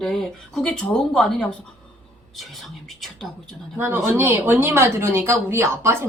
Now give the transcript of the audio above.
그게 좋은 거 아니냐고 해서 세상에 미쳤다고 했잖아. 내가 나는 언니 말 들으니까 우리 아빠.